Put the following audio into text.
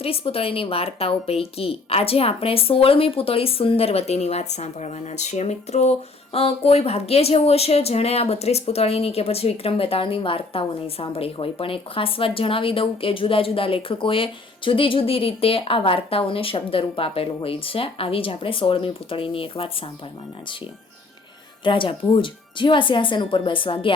30 પૂતળીની વાર્તાઓ પૈકી આજે આપણે 16મી પૂતળી સુંદરવતીની વાત સાંભળવાના છીએ. મિત્રો, કોઈ ભાગ્યે જ એવો હશે જેણે આ 32 પૂતળીની કે પછી વિક્રમ બેતાળની વાર્તાઓ નહીં સાંભળી હોય. પણ એક ખાસ વાત જણાવી દઉં કે જુદા જુદા લેખકોએ જુદી જુદી રીતે આ વાર્તાઓને શબ્દરૂપ આપેલું હોય છે. આવી જ આપણે 16મી પૂતળીની એક વાત સાંભળવાના છીએ. રાજા ભોજ જેવા સિંહાસન ઉપર બેસવા ગયા.